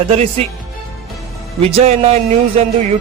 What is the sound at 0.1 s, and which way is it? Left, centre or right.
Speech, right.